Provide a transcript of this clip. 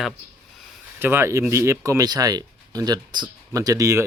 ครับ จะว่า MDF ก็ไม่ใช่ มันจะดีกว่า